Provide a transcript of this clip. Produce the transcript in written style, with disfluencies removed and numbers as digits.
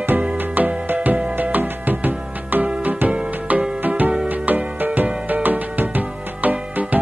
(no speech)